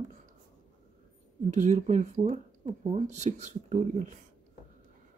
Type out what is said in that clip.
Into 0.4 upon 6 factorial.